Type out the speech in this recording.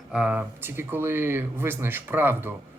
Тільки коли визнаєш правду.